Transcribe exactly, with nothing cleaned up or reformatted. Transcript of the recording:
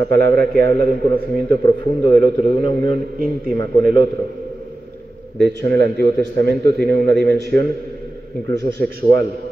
Una palabra que habla de un conocimiento profundo del otro, de una unión íntima con el otro. De hecho, en el Antiguo Testamento tiene una dimensión incluso sexual.